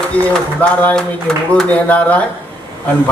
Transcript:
ते होणार आहे, मी निवडून येणार आहे आणि.